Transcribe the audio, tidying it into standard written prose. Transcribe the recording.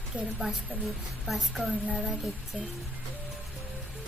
Geri başka oyunlara geçeceğiz.